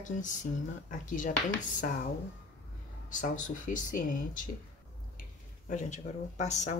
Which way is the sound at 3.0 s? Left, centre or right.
Left.